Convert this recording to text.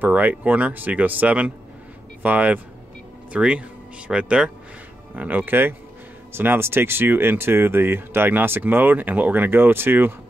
Right corner. So you go 7, 5, 3, just right there, and okay. So now this takes you into the diagnostic mode, and what we're going to go to